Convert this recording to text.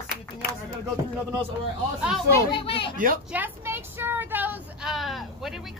Anything else? We gotta go through nothing else? All right, awesome. Oh, wait, wait, wait. Yep. Just make sure those, what did we